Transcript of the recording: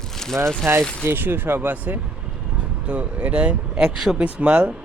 মাল size ratio সব আছে। তো এটা 100 পিস মাল।